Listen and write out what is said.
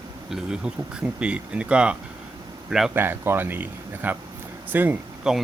หรือทุกๆ ครึ่งปี อันนี้ก็ แล้วแต่กรณีนะครับ ซึ่งตรง